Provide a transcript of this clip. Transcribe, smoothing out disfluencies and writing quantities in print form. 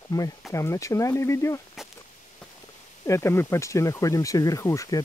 Мы там начинали видео. Это мы почти находимся в верхушке.